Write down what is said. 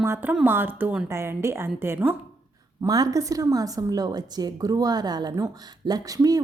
మాత్రం మారుతూ ఉంటాయండి, అంతేను. మార్గశిర మాసంలో వచ్చే గురువారాలను లక్ష్మీ